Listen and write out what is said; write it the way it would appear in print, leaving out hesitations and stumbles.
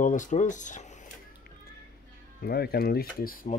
All the screws. Now you can lift this.